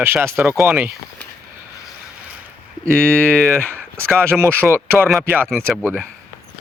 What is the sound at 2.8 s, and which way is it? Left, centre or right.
Speech, centre.